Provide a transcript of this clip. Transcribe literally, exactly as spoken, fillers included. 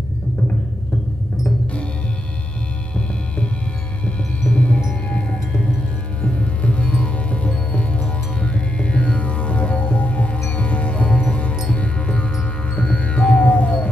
(no speech)